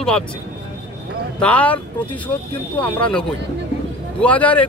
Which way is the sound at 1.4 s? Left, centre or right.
Centre.